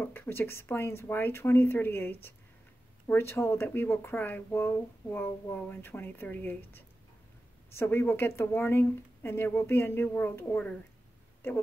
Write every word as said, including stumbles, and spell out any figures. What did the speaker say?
Which explains why twenty thirty-eight, we're told that we will cry, woe, woe, woe in twenty thirty-eight. So we will get the warning, and there will be a new world order that will